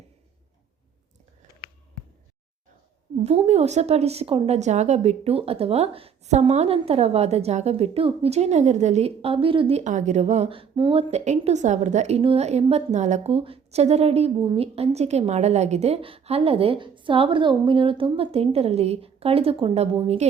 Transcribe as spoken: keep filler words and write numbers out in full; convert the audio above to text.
ಭೂಮಿ ವಶಪಡಿಸಿಕೊಂಡ ಜಾಗ ಬಿಟ್ಟು ಅಥವಾ ಸಮಾನಾಂತರವಾದ ಜಾಗ ಬಿಟ್ಟು ವಿಜಯನಗರದಲ್ಲಿ ಅಭಿವೃದ್ಧಿ ಆಗಿರುವ ಮೂವತ್ತ ಎಂಟು ಸಾವಿರದ ಇನ್ನೂರ ಎಂಬತ್ನಾಲ್ಕು ಚದರಡಿ ಭೂಮಿ ಹಂಚಿಕೆ ಮಾಡಲಾಗಿದೆ. ಅಲ್ಲದೆ ಸಾವಿರದ ಒಂಬೈನೂರ ತೊಂಬತ್ತೆಂಟರಲ್ಲಿ ಕಳೆದುಕೊಂಡ ಭೂಮಿಗೆ.